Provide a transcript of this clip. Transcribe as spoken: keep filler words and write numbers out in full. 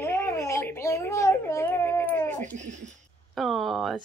Oh, that's